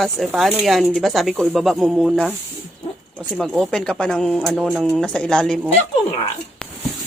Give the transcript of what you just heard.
Eh, paano yan? Di ba sabi ko ibaba mo muna? Kasi mag-open ka pa ng ano ng nasa ilalim oh. Ako nga.